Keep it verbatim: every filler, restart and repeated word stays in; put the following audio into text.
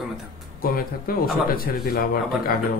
কমে থাকতো। কমে থাকতো, ওষুধটা ছেড়ে দিলে আবার ঠিক আগের।